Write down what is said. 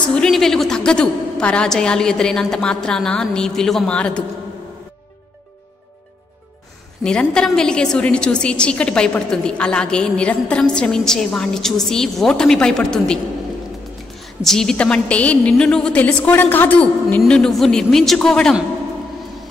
సూర్యుని వెలుగు తగ్గదు. పరాజయాలు ఎదురైనంత మాత్రాన నీ విలువ మారదు. నిరంతరం వెలిగే సూర్యుని చూసి చీకటి భయపడుతుంది. అలాగే నిరంతరం శ్రమించే వాణ్ణి చూసి ఓటమి భయపడుతుంది. జీవితం అంటే నిన్ను నువ్వు తెలుసుకోవడం కాదు, నిన్ను నువ్వు నిర్మించుకోవడం.